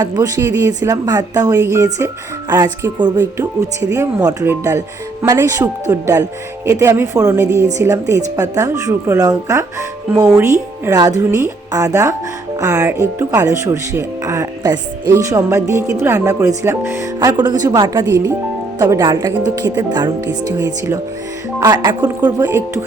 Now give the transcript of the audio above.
বসিয়ে দিয়েছিলাম, ভাতটা হয়ে গিয়েছে। আর আজকে করব একটু উচ্ছে দিয়ে মটরের ডাল, মানে শুক্তোর ডাল। এতে আমি ফোড়নে দিয়েছিলাম তেজপাতা, শুকনো লঙ্কা, মৌরি, রাঁধুনি, আদা আর একটু কালো সর্ষে। আর ব্যাস, এই সম্বার দিয়ে কিন্তু রান্না করেছিলাম, আর কোনো কিছু বাটা দিইনি। তবে ডালটা কিন্তু খেতে দারুণ টেস্টি হয়েছিল। আর এখন করব একটু।